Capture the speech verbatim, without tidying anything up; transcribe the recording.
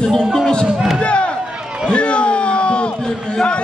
Seconde, bongo champion.